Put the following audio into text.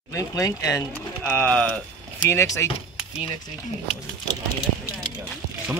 Blink Blink and Phoenix 8, Phoenix 18. Was it Phoenix 18? Yeah. Some